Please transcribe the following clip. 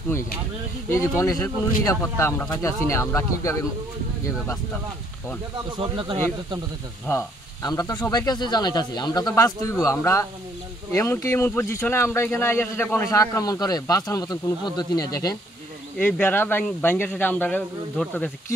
এখানে এই যে গণেশের কোনো নিরাপত্তা আমরা পাইতেছি না, আমরা কীভাবে বাঁচতাম? হ্যাঁ, আমরা তো সবাই কাছে জানাইতেছি, আমরা তো বাঁচতে হইব। আমরা এমনকি এমন পজিশনে আমরা এখানে আইয়া সেটা গণেশ আক্রমণ করে বাঁচার মতন কোনো পদ্ধতি নেই। দেখেন এই বেড়া ব্যাঙ্গে সেটা আমরা ধরতে গেছে কি।